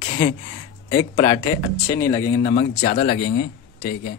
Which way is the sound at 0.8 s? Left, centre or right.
Centre.